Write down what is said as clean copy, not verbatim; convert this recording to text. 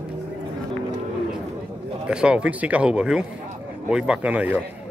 Pessoal, 25 arroba, viu? Boi bacana aí, ó.